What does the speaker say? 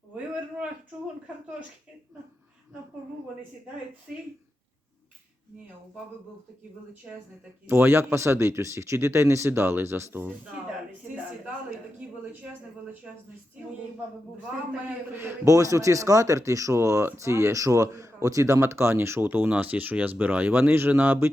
Вивернула чугун картошки на полу, вони сідають всі. Ні, у баби був такий величезний такий О, а як стіл. посадить усіх? Чи дітей не сідали за стол? Сідали, Всі сідали, і такий величезний, величезний стіл був. Моєї баби був 2 стіл такий, метри. Бо ось оці скатерти, що ці, що оці домоткані, що то у нас є, що я збираю, вони ж на.